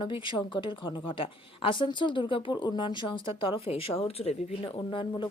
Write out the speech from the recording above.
মানবিক সংকটের ঘনঘটা। আসানসোল দুর্গাপুর উন্নয়ন সংস্থার তরফে শহর জুড়ে বিভিন্ন উন্নয়নমূলক।